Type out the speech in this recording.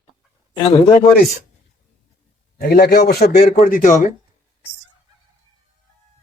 হৃদয় মরিচ এগুলাকে অবশ্য বের করে দিতে হবে।